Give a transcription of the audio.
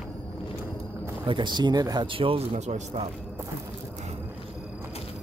Like I seen it, I had chills, and that's why I stopped.